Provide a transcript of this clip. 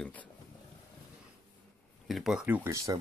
Или похрюкаешь сам.